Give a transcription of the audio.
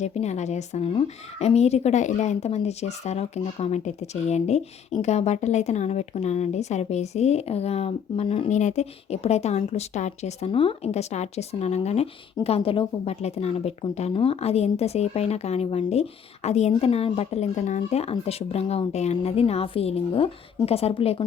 చెప్పి నేను అలా చేస్తాను. మీరు కూడా ఇలా ఎంతమంది చేస్తారో కింద కామెంట్ అయితే చేయండి. ఇంకా బట్టలు అయితే నానబెట్టుకున్నానండి సరిపేసి. నేనైతే ఎప్పుడైతే అంట్లు స్టార్ట్ చేస్తానో ఇంకా స్టార్ట్ చేస్తున్నాను అనగానే ఇంకా అంతలోపు బట్టలు అయితే నానబెట్టుకుంటాను. అది ఎంతసేపు అయినా కానివ్వండి, అది ఎంత బట్టలు ఎంత నానితే అంత శుభ్రంగా ఉంటాయి అన్నది నా ఫీలింగ్. ఇంకా సరుపు లేకుండా.